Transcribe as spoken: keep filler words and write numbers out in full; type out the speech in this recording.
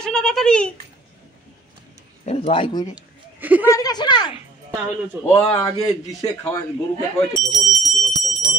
শোনা তাড়াতাড়ি। যাই কই রে। ও আগে দিছে খাওয়া, গরুকে খাওয়াইছে।